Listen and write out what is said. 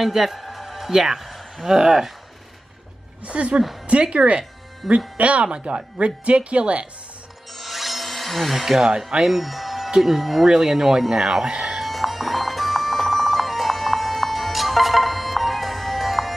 Def. Yeah. Ugh. This is ridiculous. Oh my god. Ridiculous. Oh my god. I'm getting really annoyed now.